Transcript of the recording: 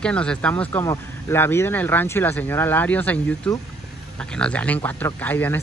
Que nos estamos como La Vida en el Rancho y la señora Larios en YouTube, para que nos vean en 4K y vean.